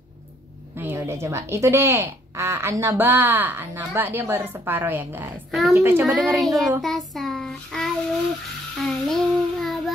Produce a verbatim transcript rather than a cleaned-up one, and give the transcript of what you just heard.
Nah, ya udah coba. Itu deh, uh, An-Naba. An-Naba dia baru separuh ya guys. Tapi kita coba dengerin dulu. Alu aning.